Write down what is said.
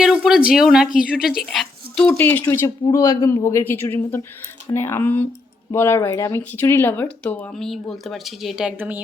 এর উপরে যেও না, খিচুড়িটা যে এত টেস্ট হয়েছে, পুরো একদম ভোগের খিচুড়ির মতন, মানে বলার বাইরে। আমি খিচুড়ি লাভার, তো আমি বলতে পারছি যে এটা একদমই।